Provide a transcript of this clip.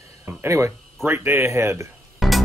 Anyway, great day ahead.